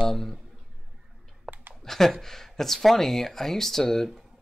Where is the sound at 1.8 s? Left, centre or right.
Centre.